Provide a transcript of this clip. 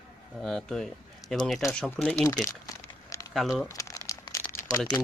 তো এবং এটা সম্পূর্ণ ইনটেক, কালো পলিথিন।